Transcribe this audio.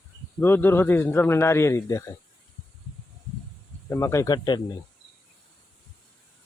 દૂર દૂર સુધી તમને નારિયેળી જ દેખાય, એમાં કંઈ ઘટે જ નહીં.